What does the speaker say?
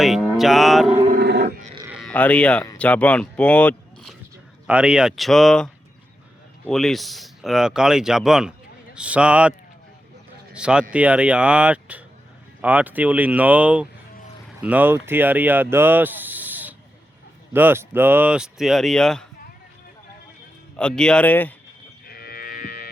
4, Arya જાભણ 5, Arya 6, Oli Kali જાભણ 7, 7થી Arya 8, 8થી Oli 9, 9થી Arya 10, 10, 10થી Arya 11.